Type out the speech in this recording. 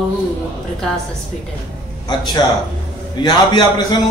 प्रकाश hospital. अच्छा, यहाँ भी ऑपरेशन?